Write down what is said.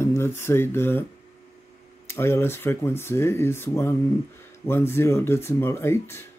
And let's say the ILS frequency is 110.8.